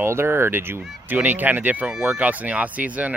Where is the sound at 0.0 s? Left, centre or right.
Right.